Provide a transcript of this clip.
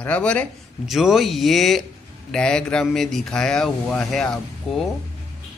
बराबर है, जो ये डायग्राम में दिखाया हुआ है आपको।